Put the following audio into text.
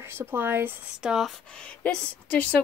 Supplies stuff. This dish soap.